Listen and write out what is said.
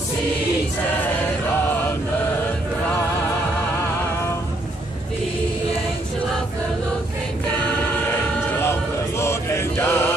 Seated on the ground. The angel of the Lord came down. The angel of the Lord came down.